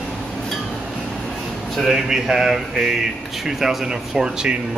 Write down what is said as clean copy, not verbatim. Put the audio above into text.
Today we have a 2014